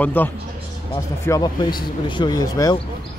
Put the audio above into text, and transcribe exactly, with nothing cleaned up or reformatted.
Yonder. That's a few other places I'm going to show you as well.